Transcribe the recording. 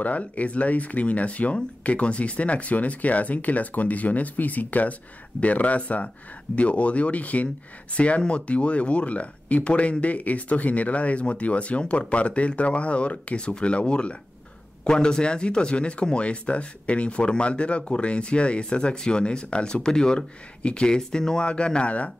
Es la discriminación, que consiste en acciones que hacen que las condiciones físicas, de raza o de origen sean motivo de burla y por ende esto genera la desmotivación por parte del trabajador que sufre la burla. Cuando se dan situaciones como estas, el informar de la ocurrencia de estas acciones al superior y que éste no haga nada,